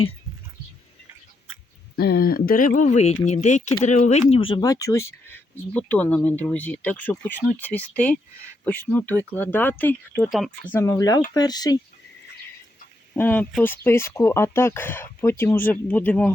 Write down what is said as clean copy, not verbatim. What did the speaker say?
Деревовидні. Деякі деревовидні вже бачу ось з бутонами, друзі. Так що почнуть цвісти, почнуть викладати. Хто там замовляв перший по списку, а так потім вже будемо.